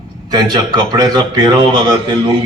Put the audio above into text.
त्यांच्या कपड्याचा पेराव बघा, ते लुंगी.